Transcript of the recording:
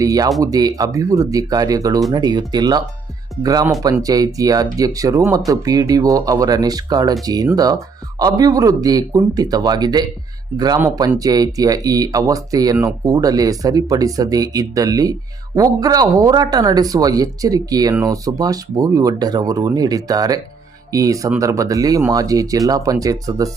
ಯಾವುದೇ ಅಭಿವೃದ್ಧಿ ಕಾರ್ಯಗಳು ನಡೆಯುತ್ತಿಲ್ಲ. ಗ್ರಾಮ ಪಂಚಾಯಿತಿಯ ಅಧ್ಯಕ್ಷರು ಮತ್ತು ಪಿಡಿಒ ಅವರ ನಿಷ್ಕಾಳಜಿಯಿಂದ ಅಭಿವೃದ್ಧಿ ಕುಂಠಿತವಾಗಿದೆ. ಗ್ರಾಮ ಪಂಚಾಯಿತಿಯ ಈ ಅವಸ್ಥೆಯನ್ನು ಕೂಡಲೇ ಸರಿಪಡಿಸದೇ ಇದ್ದಲ್ಲಿ ಉಗ್ರ ಹೋರಾಟ ನಡೆಸುವ ಎಚ್ಚರಿಕೆಯನ್ನು ಸುಭಾಷ್ ಬೋವಿವಡ್ಡರವರು ನೀಡಿದ್ದಾರೆ. ಈ ಸಂದರ್ಭದಲ್ಲಿ ಮಾಜಿ ಜಿಲ್ಲಾ ಪಂಚಾಯತ್ ಸದಸ್ಯ.